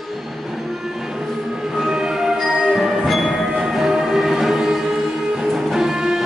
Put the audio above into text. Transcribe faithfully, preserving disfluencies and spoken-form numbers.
(no speech)